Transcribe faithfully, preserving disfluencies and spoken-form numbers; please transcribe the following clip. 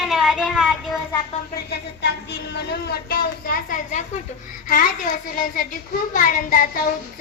जानेवारी हा दिवस आपण प्रजासत्ताक दिन म्हणून मोठ्या उत्साहात साजरा करतो. हा दिवस सर्वांसाठी खूप आनंदाचा उत्सव.